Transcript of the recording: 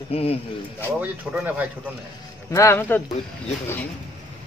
বাবা বলছে ছোট না ভাই, ছোট না। না, আমি তো ইয়ে।